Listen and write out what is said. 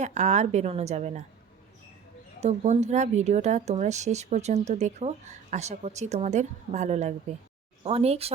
আর বেরোনো যাবে না। তো বন্ধুরা, ভিডিওটা তোমরা শেষ পর্যন্ত দেখো, আশা করছি তোমাদের ভালো লাগবে। অনেক।